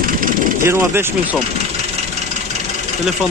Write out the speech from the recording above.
25 000 сом. Телефон.